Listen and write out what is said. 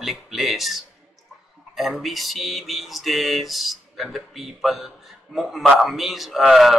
Place, and we see these days that the people means.